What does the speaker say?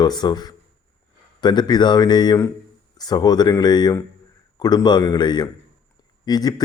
Joseph തന്റെ പിതാവിനെയും സഹോദരങ്ങളെയും കുടുംബാംഗങ്ങളെയും ഈജിപ്ത്.